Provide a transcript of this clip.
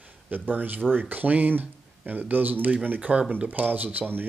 It burns very clean and it doesn't leave any carbon deposits on the